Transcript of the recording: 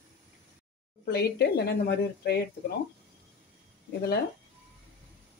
Plate இல்லைன்னா இந்த மாதிரி ஒரு ட்ரே எடுத்துக்கணும். இதில்